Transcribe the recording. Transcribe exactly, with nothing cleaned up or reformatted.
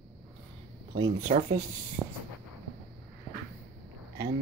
Clean surface. And